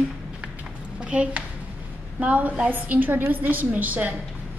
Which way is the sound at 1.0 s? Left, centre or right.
Centre.